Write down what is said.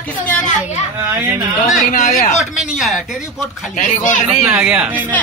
किसमें आ गया? टोकरी में आ गया। टेरीकोट में नहीं आया, टेरीकोट खाली। टेरीकोट नहीं आ गया।